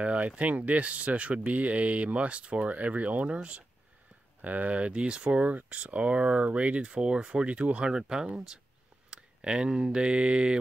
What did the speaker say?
I think this should be a must for every owners. These forks are rated for 4,200 pounds and they